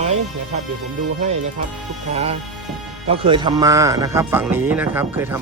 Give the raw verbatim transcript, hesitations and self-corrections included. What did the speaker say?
นะครับ เดี๋ยวผมดูให้นะครับลูกค้า ก็เคยทำมานะครับ ฝั่งนี้นะครับเคยทำ